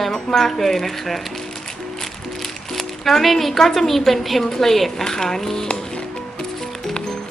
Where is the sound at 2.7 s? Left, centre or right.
Centre.